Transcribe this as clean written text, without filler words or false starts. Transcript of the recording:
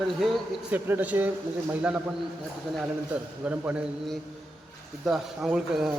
तर हे एक सेपरेट असे, म्हणजे महिलांना पण या ठिकाणी आल्यानंतर गरम पाण्याने सुद्धा आंघोळ.